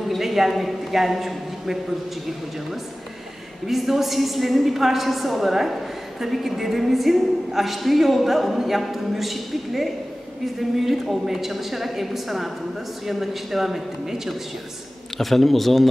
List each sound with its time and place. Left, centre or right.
0.2 s a man's voice: centre
3.6 s a woman's voice: centre
15.1 s a woman's voice: centre